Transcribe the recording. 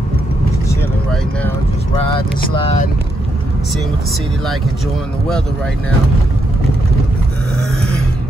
Just chilling right now, just riding and sliding, seeing what the city like, enjoying the weather right now.